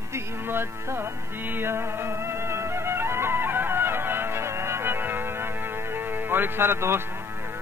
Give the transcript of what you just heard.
دی محتاجی آ۔ اور اک ساڈا دوست۔